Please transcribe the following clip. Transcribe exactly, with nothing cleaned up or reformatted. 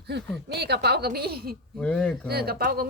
มีกระเป๋าก็มี เว้ย เออกระเป๋าก็